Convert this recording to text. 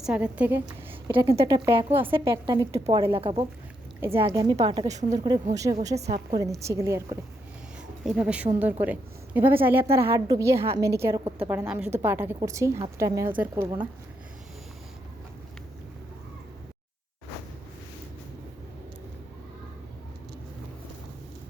আগের থেকে। এটা কিন্তু একটা প্যাকও আছে, প্যাকটা আমি একটু পরে লাগাবো। এই যে আগে আমি পাটাকে সুন্দর করে ঘষে ঘষে সাফ করে নিচ্ছি, ক্লিয়ার করে, এইভাবে সুন্দর করে। এভাবে চাইলে আপনারা হাত ডুবিয়ে ম্যানিকিউরও করতে পারেন। আমি শুধু পাটাকে করছি, হাতটা আমি আর করবো না।